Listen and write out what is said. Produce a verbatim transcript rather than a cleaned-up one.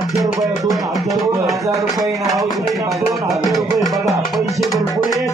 हजार रुपये, दोन हजार रुपये, दोन हजार रुपये इनामाची कुस्ती मैदानात दोन हजार रुपये. बघा, पैसे भरपूर आहेत.